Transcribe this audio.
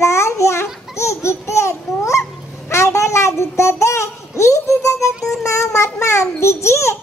ರಾಷ್ಟ್ರೀಯ ಗೀತೆಯನ್ನು ಹಾಡಲಾಗುತ್ತದೆ. ಈ ಚಿತ್ರದಂದು ನಾವು ಮಹಾತ್ಮ ಗಾಂಧೀಜಿ.